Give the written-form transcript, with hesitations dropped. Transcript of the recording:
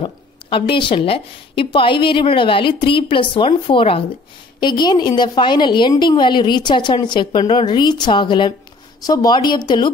அப்டேஷனில் இப்போ ஐ வேரியபிளோட வேல்யூ 3 + 1 4 ஆகுது. எகெயின் இந்த final ending value reach ஆச்சான்னு check பண்ணுறோம். ரீச் ஆகலை. So body of the loop.